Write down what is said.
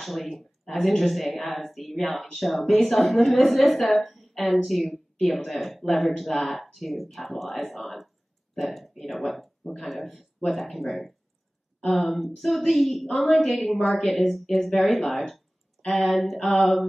Actually as interesting as the reality show based on the business, so, and to be able to leverage that to capitalize on the, you know, what that can bring. So the online dating market is very large, and